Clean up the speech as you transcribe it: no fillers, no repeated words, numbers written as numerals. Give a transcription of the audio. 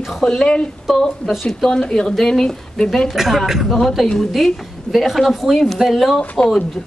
מתחולל פה בשלטון הירדני בבית הקברות היהודי, ואיך אנחנו רואים, ולא עוד.